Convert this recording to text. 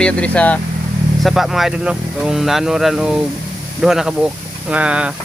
Diri sa sapa, mga idol, no, kung naanuran og duha na kabuok nga.